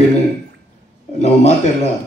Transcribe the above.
ನಮ್ಮ ಮಾತೆಲ್ಲ.